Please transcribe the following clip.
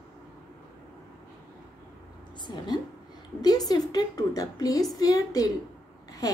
7. They shifted to the place where they had.